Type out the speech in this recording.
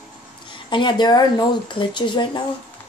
And yeah, there are no glitches right now.